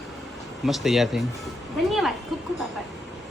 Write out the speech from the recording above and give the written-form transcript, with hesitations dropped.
મસ્ત તૈયાર થઈ. ધન્યવાદ, ખૂબ ખૂબ આભાર.